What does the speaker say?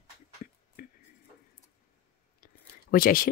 Which I should